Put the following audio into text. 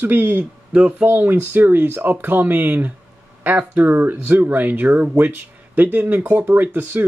Will be the following series upcoming after Zyuranger, which they didn't incorporate the